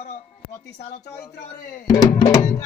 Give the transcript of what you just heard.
ପ୍ରତି ସାଲ ଚୈତ୍ରରେ।